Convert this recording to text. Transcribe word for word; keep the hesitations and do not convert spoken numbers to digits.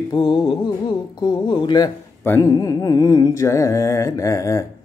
பூகுல பஞ்சன.